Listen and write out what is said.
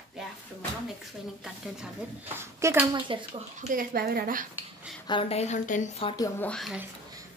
Day after tomorrow, next training contents are there. Okay, come guys, let's go. Okay guys, bye bye, tata. Around time 10:40 or more guys.